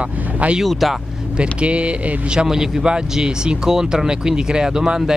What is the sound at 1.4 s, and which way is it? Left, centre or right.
Speech, right.